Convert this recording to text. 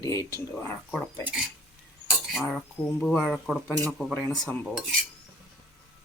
ആയിട്ടുണ്ട് വാഴക്കുടപ്പൻ, വാഴക്കൂമ്പ്, വാഴക്കുടപ്പൻ എന്നൊക്കെ പറയുന്ന സംഭവം.